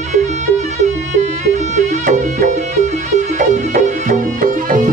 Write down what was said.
(no speech)